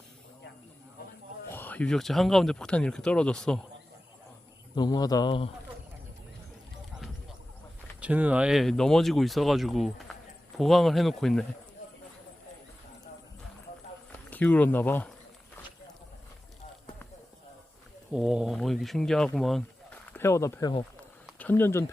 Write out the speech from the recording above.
와, 유적지 한가운데 폭탄이 이렇게 떨어졌어. 너무하다. 쟤는 아예 넘어지고 있어가지고 보강을 해놓고 있네. 기울었나봐. 오, 이게 신기하구만. 폐허다, 폐허. 1000년 전.